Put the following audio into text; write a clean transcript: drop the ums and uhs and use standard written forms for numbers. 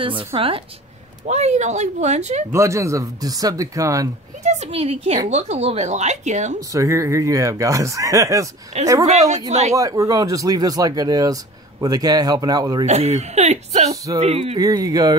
His front. Why you don't like Bludgeon? Bludgeon's a Decepticon. He doesn't mean he can't look a little bit like him. So here you have, guys. And we're gonna, you know what? We're gonna just leave this like it is, with the cat helping out with a review. So here you go.